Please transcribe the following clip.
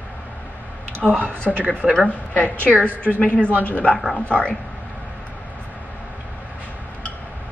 Oh, such a good flavor. Okay, cheers. Drew's making his lunch in the background, sorry.